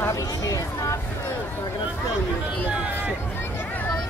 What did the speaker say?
It's not gonna fill you, it's gonna make you sick.